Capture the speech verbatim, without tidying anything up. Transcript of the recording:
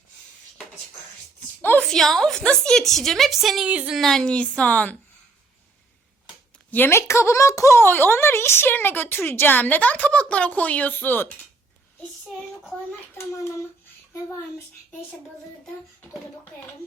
Of ya of, nasıl yetişeceğim? Hep senin yüzünden Nisan. Yemek kabıma koy. Onları iş yerine götüreceğim. Neden tabaklara koyuyorsun? İş yerine koymak zamanı ne varmış? Neyse, balığı da dolaba koyalım.